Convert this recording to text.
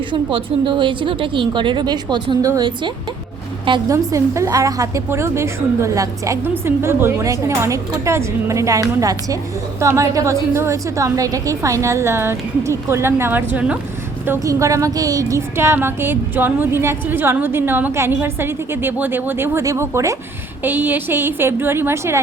ভীষণ পছন্দ হয়েছিল, ওটা কিঙ্করেরও বেশ পছন্দ হয়েছে। একদম সিম্পল আর হাতে পরেও বেশ সুন্দর লাগছে। একদম সিম্পল বলবো না, এখানে অনেক কটা মানে ডায়মন্ড আছে। তো আমার এটা পছন্দ হয়েছে, তো আমরা এটাকেই ফাইনাল ঠিক করলাম নেওয়ার জন্য। তো কিঙ্কর আমাকে এই গিফটটা আমাকে জন্মদিনে, অ্যাকচুয়ালি জন্মদিন না, আমাকে অ্যানিভার্সারি থেকে দেবো দেবো দেবো দেবো করে এই সেই ফেব্রুয়ারি মাসের।